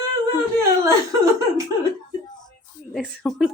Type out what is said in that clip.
দেখছো?